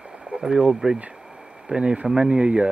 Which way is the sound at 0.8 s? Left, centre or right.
Right.